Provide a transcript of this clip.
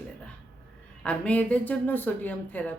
আর মেয়েদের জন্য sodium therapy.